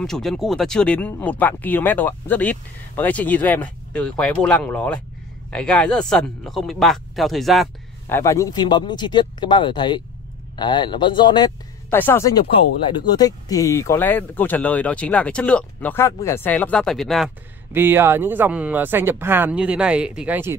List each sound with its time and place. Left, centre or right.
0.0 s speech: centre
8.2 s speech: centre